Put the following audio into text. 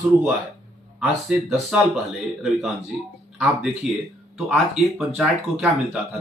शुरू हुआ है। आज से 10 साल पहले रविकांत जी आप देखिए तो आज एक पंचायत को क्या मिलता था?